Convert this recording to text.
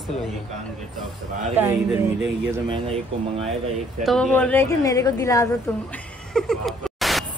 ये कान के टॉप्स बाहर गए, इधर मिले। ये तो मैंने एक को मंगाया था, एक तो वो बोल रहे हैं कि मेरे को दिला दो तुम।